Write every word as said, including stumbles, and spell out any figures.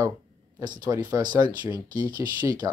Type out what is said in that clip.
It's the twenty-first century and geek is chic at